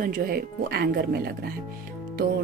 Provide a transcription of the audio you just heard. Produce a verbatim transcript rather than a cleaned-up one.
जो है वो एंगर में लग रहा है। तो।